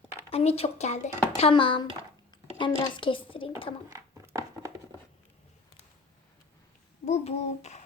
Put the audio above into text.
Anne çok geldi. Tamam. Ben biraz kestireyim. Tamam. Bu.